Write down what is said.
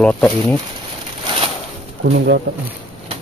Klotok ini. Gunung Klotok.